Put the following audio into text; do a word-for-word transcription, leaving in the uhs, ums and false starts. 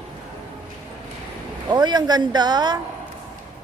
Oy, ang ganda.